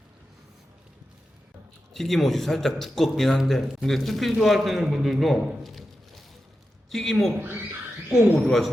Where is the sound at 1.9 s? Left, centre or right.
Centre.